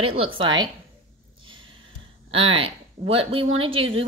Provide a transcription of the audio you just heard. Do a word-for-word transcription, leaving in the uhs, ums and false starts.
It looks like. All right, what we want to do is we